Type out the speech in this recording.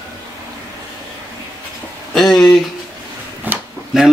Ee, nen.